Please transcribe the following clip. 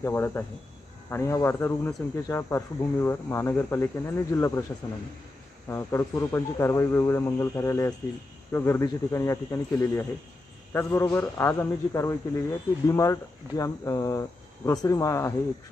वाढत आहे आणि ह्या वाढत्या रुग्णसंख्येच्या पार्श्वभूमीवर महानगरपालिकेने आणि जिल्हा प्रशासनाने कडक स्वरूपांची कारवाई वेगवेगळ्या मंगल कार्यालय असतील किंवा गर्दीच्या ठिकाणी या ठिकाणी केलेली आहे. त्याचबरोबर आज आम्ही जी कारवाई केलेली आहे ती डीमार्ट जी ग्रोसरी आहे एक.